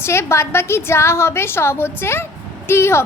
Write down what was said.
বাদ বাকি যা হবে সব হচ্ছে টি হবে।